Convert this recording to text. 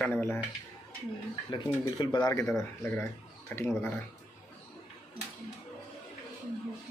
आने वाला है, लेकिन बिल्कुल बाजार की तरह लग रहा है कटिंग वगैरह।